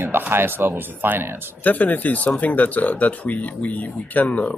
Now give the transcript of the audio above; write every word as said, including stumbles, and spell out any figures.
At the highest levels of finance. Definitely something that uh, that we, we, we can uh,